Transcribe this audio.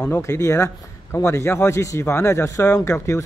到屋企啲嘢啦。咁我哋而家開始示範咧，就雙腳跳。